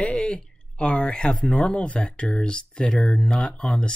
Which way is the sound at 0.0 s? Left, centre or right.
Centre.